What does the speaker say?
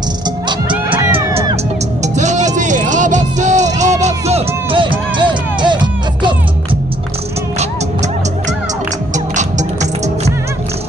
자, 같이 아 박수, 아 박수, 에이 에이 에이, Let's go.